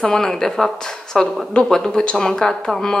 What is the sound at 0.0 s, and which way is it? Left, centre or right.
Speech, centre.